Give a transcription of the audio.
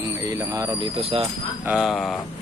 Ilang araw dito sa